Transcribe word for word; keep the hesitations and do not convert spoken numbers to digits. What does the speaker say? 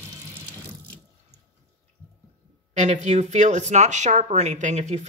And if you feel it's not sharp or anything, if you